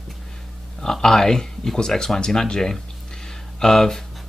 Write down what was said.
I equals x, y, and z, not j, of